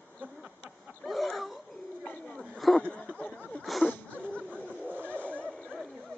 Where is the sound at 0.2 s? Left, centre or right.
Right.